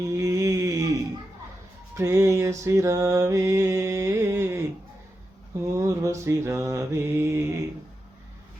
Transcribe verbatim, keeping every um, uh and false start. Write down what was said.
ప్రేయసి రావే, ఊర్వశి రావే.